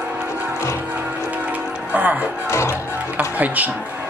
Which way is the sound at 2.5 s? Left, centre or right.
Left.